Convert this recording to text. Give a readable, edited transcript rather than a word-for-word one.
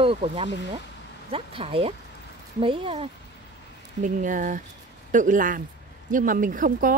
Của nhà mình á, rác thải á, mấy mình tự làm nhưng mà mình không có.